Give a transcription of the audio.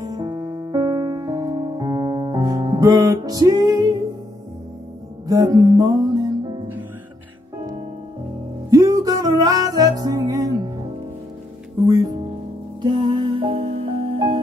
But gee, that morning, you gonna rise up singing. We've died.